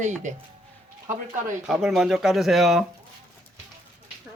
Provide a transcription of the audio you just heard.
이래. 밥을 깔아야지. 밥을 먼저 깔으세요.